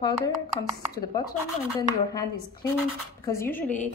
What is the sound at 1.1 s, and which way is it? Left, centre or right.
Speech, centre.